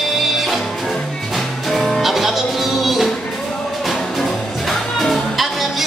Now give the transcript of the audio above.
I've got the blues. And if you